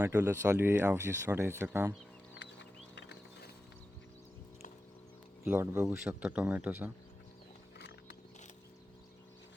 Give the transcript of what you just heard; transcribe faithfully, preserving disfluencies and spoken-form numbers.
टोमॅटोला चालू आहे औषध सोडायचं काम. प्लॉट बघू शकता टोमॅटोचा.